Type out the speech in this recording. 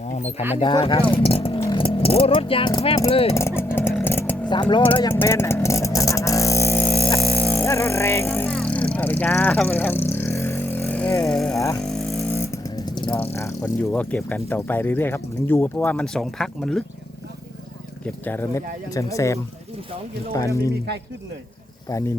ไม่ธรรมดาครับ โอ้รถยางแฟบเลย สามล้อแล้วยังแบนอ่ะ รถแรง สวัสดีครับสวัสดีครับ เอออ่ะ พี่น้องอ่ะคนอยู่ก็เก็บกันต่อไปเรื่อยๆครับมันอยู่เพราะว่ามันสองพักมันลึก เก็บจาระเม็ดแซมแซม ปลานิล ใครขึ้นเลย ปลานิล